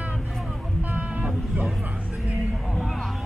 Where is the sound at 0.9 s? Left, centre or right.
Right.